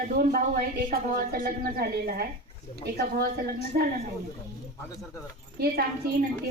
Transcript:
दोन भाऊ आहेत, एका भावाचं लग्न झालेलं आहे, एका भावाचं लग्न झालं नाही. हेच आमची विनंती.